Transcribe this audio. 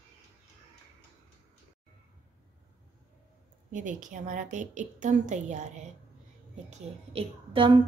ये देखिए हमारा केक एकदम तैयार है। देखिए एकदम।